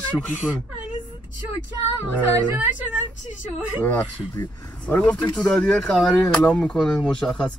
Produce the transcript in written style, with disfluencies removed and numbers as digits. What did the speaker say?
شوخی کنیم. هنوز شوکم، متوجه نشدم چی شد. ببخشید دیگه. آره گفتیم تو رادیو خبری اعلام می‌کنه مشخص.